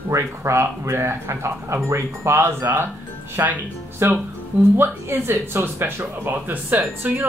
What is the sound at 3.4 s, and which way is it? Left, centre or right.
Speech, right.